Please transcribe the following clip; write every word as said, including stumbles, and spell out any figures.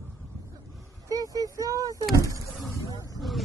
This is awesome.